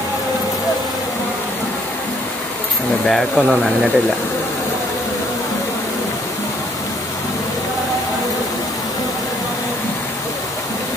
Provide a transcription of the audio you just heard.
ബാക്കൊന്നും നനഞ്ഞിട്ടില്ല.